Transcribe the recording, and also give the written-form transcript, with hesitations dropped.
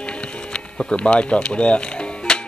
Hook her bike up with that.